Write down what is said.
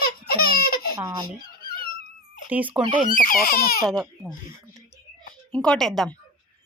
ఖాళీ తీసుకుంటే ఎంత కోపం వస్తుందో. ఇంకోటి వేద్దాం.